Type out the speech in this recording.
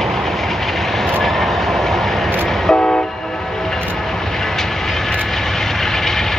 (no speech)